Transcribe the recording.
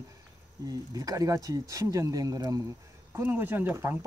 이 밀가리 같이 침전된 거라면 그런 것이 이제.